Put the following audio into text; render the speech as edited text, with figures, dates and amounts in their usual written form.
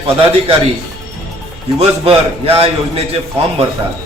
पदाधिकारी दिवसभर या योजनेचे फॉर्म भरतात.